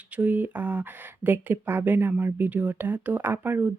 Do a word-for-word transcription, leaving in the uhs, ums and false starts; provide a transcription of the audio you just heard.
নিশ্চয়ই দেখতে পাবেন আমার ভিডিওটা। তো আপার।